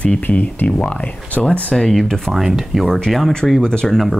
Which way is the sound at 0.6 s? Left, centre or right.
Left.